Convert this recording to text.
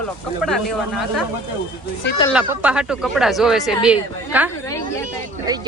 કપડા લેવાના હતા. શીતલના પપ્પા હાટુ કપડા જોવે છે બે. કા રહી.